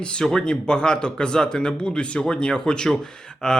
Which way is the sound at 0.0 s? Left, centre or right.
Left.